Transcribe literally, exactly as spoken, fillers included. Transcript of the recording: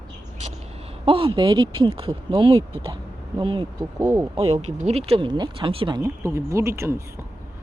어, 메리핑크 너무 이쁘다. 너무 이쁘고, 어, 여기 물이 좀 있네. 잠시만요. 여기 물이 좀 있어.